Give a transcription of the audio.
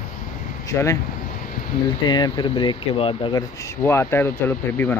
चलें मिलते हैं फिर ब्रेक के बाद, अगर वो आता है तो चलो फिर भी बना।